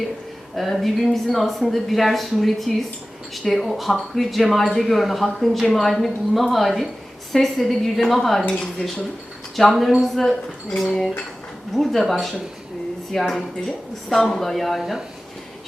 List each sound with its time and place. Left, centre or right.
0.5 s a woman's voice: centre
8.4 s cutlery: centre
9.6 s a woman's voice: centre
10.8 s cutlery: centre
11.7 s a woman's voice: centre
14.8 s speech: centre